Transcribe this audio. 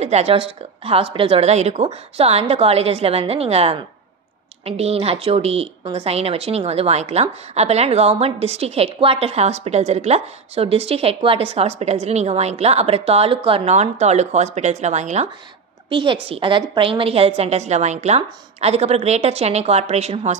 With attached ஹாஸ்பிட்டல்ஸோட தான் இருக்கும். So அந்த காலேஜஸில் வந்து நீங்கள் டீன், ஹச்ஓடி உங்கள் சைனை வச்சு நீங்கள் வந்து வாங்கிக்கலாம். அப்போல்லாம் government district head quarter hospitals இருக்குல்ல, so district head quarters ஹாஸ்பிட்டல்ஸில் நீங்கள் வாங்கிக்கலாம். அப்புறம் தாலுக் ஆர் நான் தாலுக் ஹாஸ்பிட்டல்ஸில் வாங்கிக்கலாம். பிஹெச்சி அதாவது ப்ரைமரி ஹெல்த் சென்டர்ஸில் வாங்கிக்கலாம். அதுக்கப்புறம் கிரேட்டர் சென்னை கார்ப்பரேஷன்.